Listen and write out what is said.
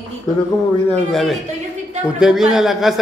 Pero ¿cómo viene a ver? Yo estoy tan Usted viene a la casa.